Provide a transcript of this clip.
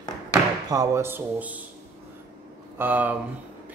Our power source.